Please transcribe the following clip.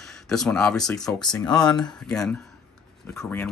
This one obviously focusing on, again, the Korean